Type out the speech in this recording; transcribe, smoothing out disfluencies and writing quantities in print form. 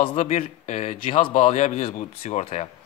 Fazla bir cihaz bağlayabiliriz bu sigortaya.